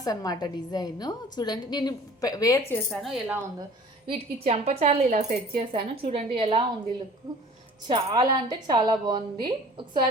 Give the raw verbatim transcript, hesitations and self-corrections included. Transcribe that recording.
అనమాట డిజైన్. చూడండి, నేను వేర్ చేశాను, ఎలా ఉందో. వీటికి చెంపచాలు ఇలా సెట్ చేశాను. చూడండి ఎలా ఉంది లుక్. చాలా అంటే చాలా బాగుంది. ఒకసారి.